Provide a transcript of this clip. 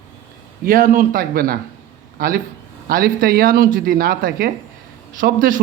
ইয়া নুন থাকবে না, আলিফ তা ইয়া নুন যদি না থাকে শব্দের।